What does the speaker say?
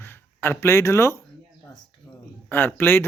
আর played হলো? Past form. আর played.